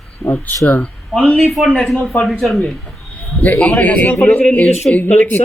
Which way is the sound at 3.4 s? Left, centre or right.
Left.